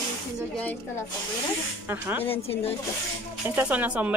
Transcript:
Vienen siendo ya estas las sombreras. Ajá. Vienen siendo estas. Estas son las sombreras.